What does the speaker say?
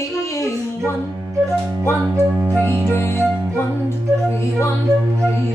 1, 1, 2, 3, drink. 1, 2, 3, 1, 2, 3.